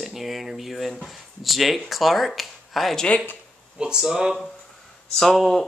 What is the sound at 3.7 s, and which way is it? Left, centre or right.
Speech, centre.